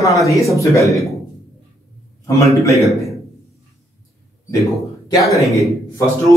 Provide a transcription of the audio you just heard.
आना चाहिए। सबसे पहले देखो हम मल्टीप्लाई करते हैं, देखो क्या करेंगे, फर्स्ट रो।